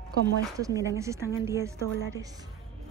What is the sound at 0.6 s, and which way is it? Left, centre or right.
A woman's voice, centre.